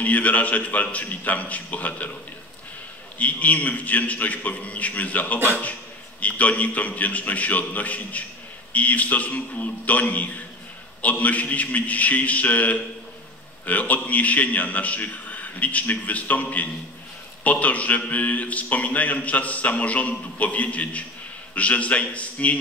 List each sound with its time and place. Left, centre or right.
0.0 s a man's voice: left
3.2 s a man's voice: left